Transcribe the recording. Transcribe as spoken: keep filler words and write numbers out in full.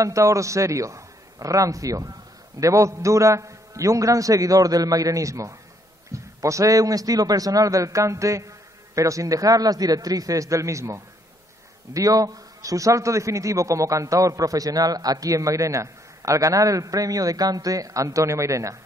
Cantaor serio, rancio, de voz dura y un gran seguidor del mairenismo. Posee un estilo personal del cante, pero sin dejar las directrices del mismo. Dio su salto definitivo como cantaor profesional aquí en Mairena, al ganar el premio de cante Antonio Mairena.